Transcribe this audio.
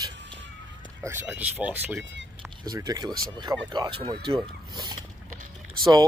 I just fall asleep. It's ridiculous. I'm like, oh my gosh, what am I doing? So